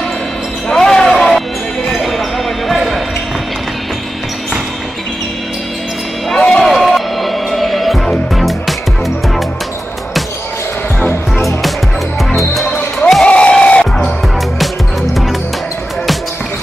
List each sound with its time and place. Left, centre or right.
0.7 s basketball bounce: centre
6.3 s a sound: centre
6.6 s music: centre
13.2 s crowd: centre